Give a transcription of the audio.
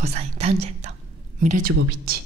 コサインタンジェント、ミラ・ジョボビッチ。